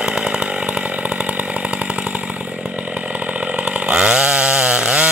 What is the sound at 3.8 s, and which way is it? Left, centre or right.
Chainsaw, right.